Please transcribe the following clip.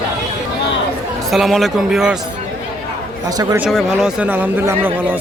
আসসালামু আলাইকুম ভিউয়ার্স, আশা করি সবাই ভালো আছেন। আলহামদুলিল্লাহ আমরা ভালো আছি।